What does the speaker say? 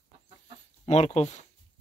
Morcov.